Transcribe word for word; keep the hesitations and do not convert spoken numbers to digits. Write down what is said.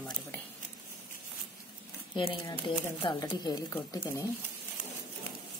ಮಾಡಿಬಿಡಿ. ಏನೇನು ಹೇಗಂತ ಆಲ್ರೆಡಿ ಹೇಳಿ ಕೊಟ್ಟಿದ್ದೀನಿ.